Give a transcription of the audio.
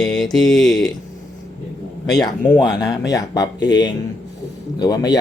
ที่ ไม่อยากมั่วนะ ไม่อยากปรับเอง หรือว่าไม่อยาก